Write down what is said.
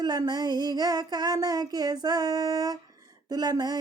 तुला नाही ग कान केस, तुला नाही.